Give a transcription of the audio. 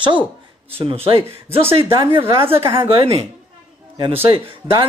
सक्छौ? सुन्नुहोस् है, जसै दानियल राजा कहाँ गए नि, हेर्नुहोस् है।